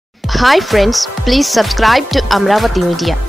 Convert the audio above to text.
Hi friends, please subscribe to Amravati Media.